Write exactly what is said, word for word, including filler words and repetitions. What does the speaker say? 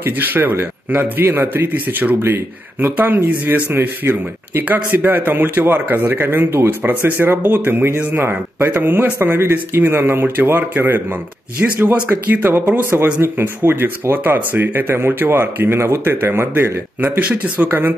Дешевле, на две, на три тысячи рублей, но там неизвестные фирмы. И как себя эта мультиварка зарекомендует в процессе работы, мы не знаем. Поэтому мы остановились именно на мультиварке Redmond. Если у вас какие-то вопросы возникнут в ходе эксплуатации этой мультиварки, именно вот этой модели, напишите свой комментарий.